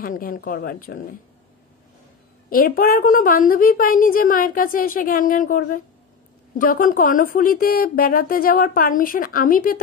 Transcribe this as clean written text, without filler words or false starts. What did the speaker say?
ঘ্যান ঘ্যান করবার জন্যে। এরপর আর কোনো বান্ধবী পাইনি যে মায়ের কাছে এসে ঘ্যান ঘ্যান করবে। যখন কর্ণফুলীতে বেড়াতে যাওয়ার পারমিশন আমি পেতাম।